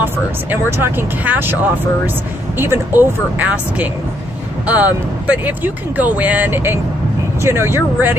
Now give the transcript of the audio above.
Offers, and we're talking cash offers, even over asking. But if you can go in and, you know, you're ready.